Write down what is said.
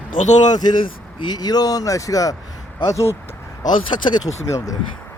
너덜너덜 이런 날씨가 아주 아주 차차게 좋습니다, 여러분들.